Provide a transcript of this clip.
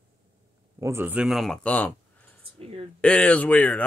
What's it zooming on my thumb? It's weird. It is weird.